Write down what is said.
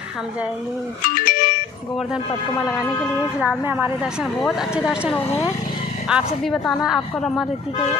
हम जाएंगे गोवर्धन परिक्रमा लगाने के लिए। फिलहाल में हमारे दर्शन बहुत अच्छे दर्शन हो गए हैं। आप सब भी बताना आपको रमा रेती को।